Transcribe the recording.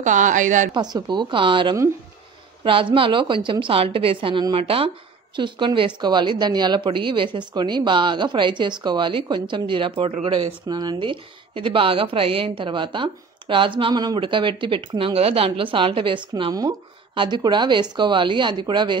5-6 పసుపు, కారం, రాజ్మాలో కొంచెం సాల్ట్ వేసాను అనమాట. చూసుకొని వేసుకోవాలి. ధనియాల పొడి వేసేసుకొని బాగా ఫ్రై చేసుకోవాలి. కొంచెం జీరా పౌడర్ కూడా వేసుకున్నానండి. ఇది బాగా ఫ్రై అయిన తర్వాత రాజ్మా మనం ఉడకబెట్టి పెట్టుకున్నాం కదా, దాంట్లో సాల్ట్ వేసుకున్నాము, అది కూడా వేసుకోవాలి. అది కూడా.